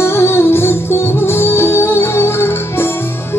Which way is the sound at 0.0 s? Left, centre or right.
Left.